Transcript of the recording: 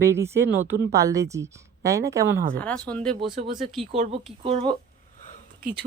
বেরিয়েছে নতুন পার্লেজি, জানি না কেমন হবে। সারা সন্ধে বসে বসে কি করব কি করব কিছু।